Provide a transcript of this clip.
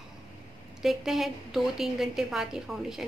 देखते हैं 2-3 घंटे बाद ये फाउंडेशन।